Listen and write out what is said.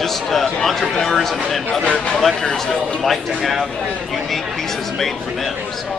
Just entrepreneurs and other collectors that would like to have unique pieces made for them. So.